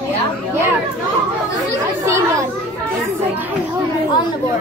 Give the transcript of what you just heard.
Yeah. I've seen one. This is a coyote. Omnivore.